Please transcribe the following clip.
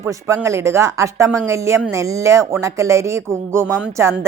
പുഷ്പങ്ങളിടുക. അഷ്ടമംഗല്യം, നെല്ല്, ഉണക്കലരി, കുങ്കുമം, ചന്ദനം.